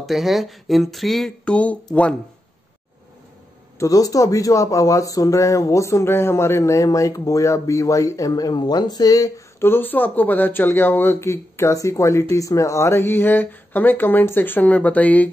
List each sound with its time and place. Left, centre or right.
0.0 s speech: centre
1.4 s speech: centre
3.8 s speech: left
9.6 s speech: left